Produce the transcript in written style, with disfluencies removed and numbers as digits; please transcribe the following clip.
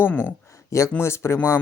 Тому, як ми сприймаємо.